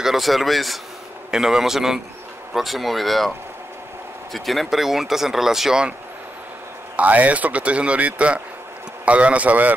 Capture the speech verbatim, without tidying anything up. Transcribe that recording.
Caro Service y nos vemos en un próximo video. Si tienen preguntas en relación a esto que estoy diciendo ahorita, háganos saber.